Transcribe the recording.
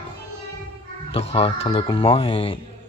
Rau qhov thaum ntawd kuv mob,